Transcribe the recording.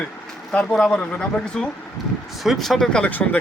তারপর আবার আসবেন। আমরা কিছু সুইপ শার্টের কালেকশন।